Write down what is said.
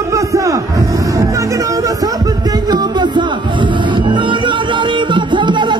አንበሳ፣ ጀግናው መሳፍንት የኛው አንበሳ፣ ለወዶ አዳሪ ማተብ።